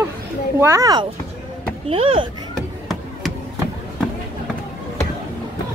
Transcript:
Wow, look.